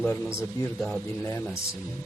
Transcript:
Bir daha dinleyemezsin.